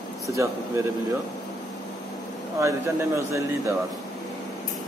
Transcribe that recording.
Sıcaklık verebiliyor. Ayrıca nem özelliği de var.